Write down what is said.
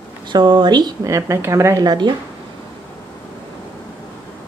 Sorry, मैंने अपना camera हिला दिया।